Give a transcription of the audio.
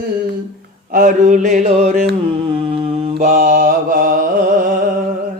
அருளெலோரெம் பாவாய்.